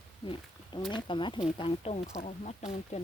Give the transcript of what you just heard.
เนี่ย ตรงนี้ก็มาเถิงก๋างต้งเขา มาตรงจ๋น